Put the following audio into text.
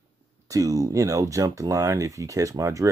to, you know, jump the line if you catch my drift.